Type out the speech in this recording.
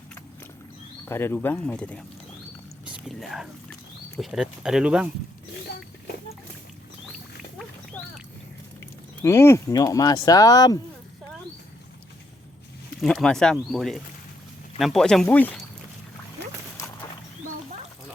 Ada lubang, mari kita tengok. Bismillah. Wih, ada lubang. Nyok masam. Nyok masam boleh. Nampak macam bui.